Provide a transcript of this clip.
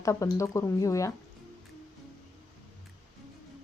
आता बंद करून घेऊया.